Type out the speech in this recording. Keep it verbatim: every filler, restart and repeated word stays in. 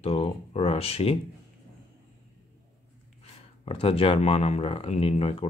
রাশি, অর্থাৎ যার মান আমরা নির্ণয় করতে।